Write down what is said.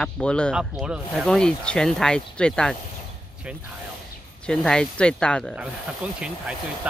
阿伯乐，阿伯乐，来讲是全台最大。全台哦。全台最大的。讲全台最大。